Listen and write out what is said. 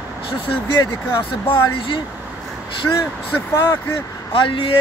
Și se vede că se balege și să facă alee.